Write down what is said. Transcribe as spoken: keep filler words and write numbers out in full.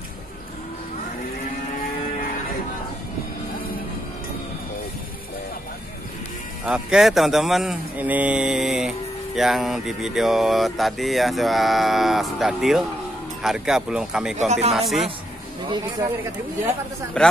Oke teman-teman, ini yang di video tadi ya sudah, sudah deal. Harga belum kami konfirmasi. Berapa?